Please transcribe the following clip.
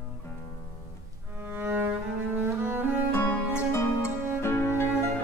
(no speech)